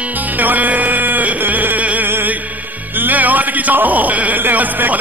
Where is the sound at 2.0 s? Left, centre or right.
Right.